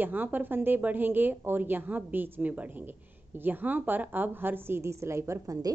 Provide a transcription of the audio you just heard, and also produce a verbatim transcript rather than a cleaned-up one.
यहाँ पर फंदे बढ़ेंगे और यहाँ बीच में बढ़ेंगे। यहाँ पर अब हर सीधी सिलाई पर फंदे।